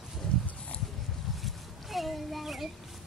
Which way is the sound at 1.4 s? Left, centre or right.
Centre.